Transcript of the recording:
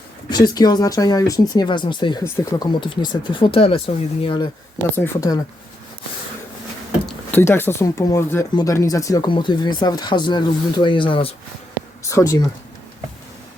Wszystkie oznaczenia, już nic nie wezmę z tych lokomotyw niestety. Fotele są jedynie, ale na co mi fotele? To i tak są po modernizacji lokomotywy, więc nawet Haslerów bym tutaj nie znalazł. Schodzimy.